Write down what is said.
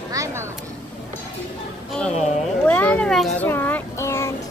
My mom. And we're at a restaurant and